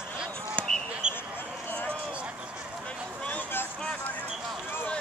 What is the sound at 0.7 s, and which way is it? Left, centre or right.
Basketball bounce, centre.